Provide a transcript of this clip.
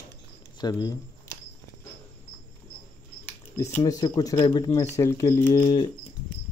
सभी। इसमें से कुछ रैबिट मैं सेल के लिए।